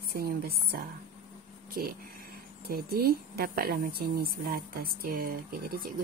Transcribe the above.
Senyum besar. Okey. Jadi dapatlah macam ni sebelah atas dia. Okey, jadi cikgu